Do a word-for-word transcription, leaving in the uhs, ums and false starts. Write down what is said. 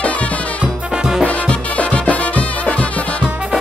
(no speech)